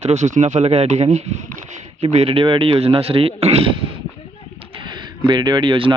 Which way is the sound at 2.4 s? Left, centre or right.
Right.